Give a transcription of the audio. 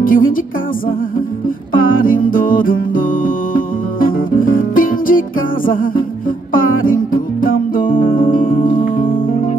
Que eu vim de casa, parim do dum do. Vim de casa, parim do dum do.